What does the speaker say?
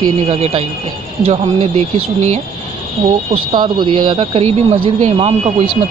निकाह के टाइम पे जो हमने देखी सुनी है वो उस्ताद को दिया जाता है। करीबी मस्जिद के इमाम का कोई इसमें।